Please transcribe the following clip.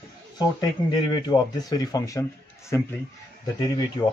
So taking derivative of this very function, simply the derivative of